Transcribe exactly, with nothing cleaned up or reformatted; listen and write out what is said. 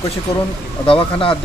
चौकशी करून दवाखाना.